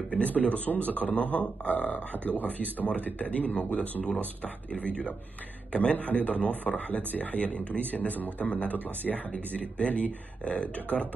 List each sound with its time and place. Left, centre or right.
0.1 s a man's voice: left
9.1 s speech: centre
9.6 s a man's voice: left